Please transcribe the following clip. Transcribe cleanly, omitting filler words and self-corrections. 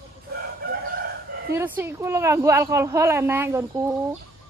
Diresiki ku lho nganggo alkohol enek nggonku.